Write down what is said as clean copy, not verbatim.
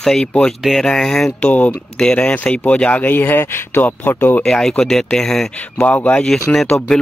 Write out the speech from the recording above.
सही पोज दे रहे हैं तो दे रहे हैं, सही पोज आ गई है। तो अब फोटो AI को देते हैं। वाह गाइस, इसने तो।